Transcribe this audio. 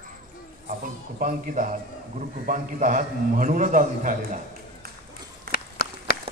आपण कृपांकित आहात, गुरुकृपांकित आहात, म्हणूनच आज इथे आलेला आहात.